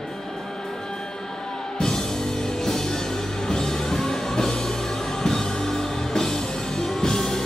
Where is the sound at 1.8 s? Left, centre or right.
Centre.